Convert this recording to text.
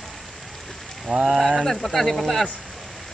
One, Pataas, pataas, pataas.